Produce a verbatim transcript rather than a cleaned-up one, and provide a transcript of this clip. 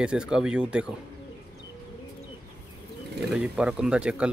इसका भी यूज देखो। ये लो जी, पर कुंदा चेक कर।